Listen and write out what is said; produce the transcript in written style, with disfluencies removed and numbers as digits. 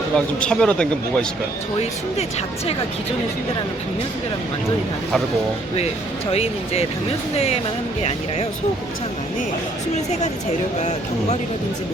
랑 좀 차별화된 게 뭐가 있을까요? 저희 순대 자체가 기존의 순대랑은 당면 순대랑은 완전히 다르죠. 다르고. 왜 저희는 이제 당면 순대만 하는 게 아니라요. 소곱창 안에 23가지 재료가 견과류라든지.